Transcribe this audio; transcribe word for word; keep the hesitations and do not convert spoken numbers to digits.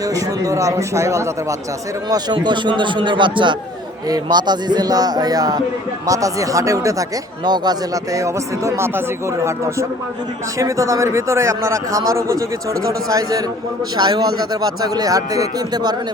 সুন্দর আরো সাহিওয়াল জাতের বাচ্চা আছে। এরকম অসংখ্য সুন্দর সুন্দর বাচ্চা এই মাতাজি জেলা ইয়া, মাতাজি হাটে উঠে থাকে। নওগাঁ জেলাতে অবস্থিত মাতাজি গরুর হাট। দর্শক, সীমিত দামের ভিতরে আপনারা খামার উপযোগী ছোট ছোট সাইজের শাহিওয়াল জাতের বাচ্চাগুলি হাট থেকে কিনতে পারবেন।